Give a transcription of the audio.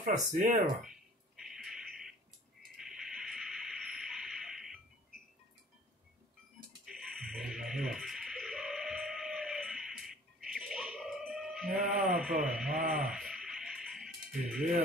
Pra cima. Boa, garoto. Não, problema. Beleza.